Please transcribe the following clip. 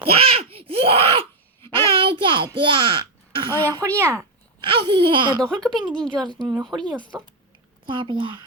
야! 아, 야, 야, 허리야. 야, 너 헐크팽이인 줄 알았더니 허리였어? 야야.